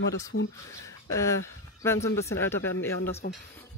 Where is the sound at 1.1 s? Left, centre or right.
Left.